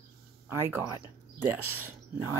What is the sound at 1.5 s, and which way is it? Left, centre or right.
Speech, right.